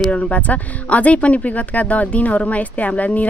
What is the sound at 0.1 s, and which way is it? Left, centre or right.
Speech, left.